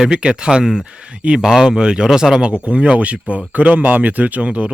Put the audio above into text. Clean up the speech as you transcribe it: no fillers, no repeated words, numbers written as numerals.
재밌게 탄 이 마음을 여러 사람하고 공유하고 싶어, 그런 마음이 들 정도로.